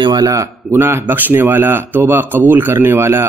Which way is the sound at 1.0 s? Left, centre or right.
Right.